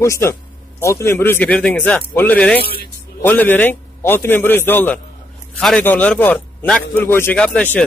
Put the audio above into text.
Qo'shdim. 6100 ga berdingiz, ha? Qo'lni bering. Qo'lni bering. 6100 dollar. Xaridorlar bor. Naqd pul bo'yicha gaplashishadi.